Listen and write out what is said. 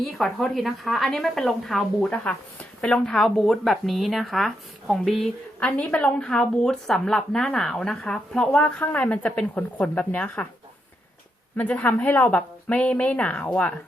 นี่ขอโทษทีนะคะ อันนี้ไม่เป็นรองเท้าบูทอะค่ะ เป็นรองเท้าบูทแบบนี้นะคะ ของบี อันนี้เป็นรองเท้าบูทสำหรับหน้าหนาวนะคะ เพราะว่าข้างในมันจะเป็นขนๆแบบนี้ค่ะ มันจะทำให้เราแบบไม่หนาวอะ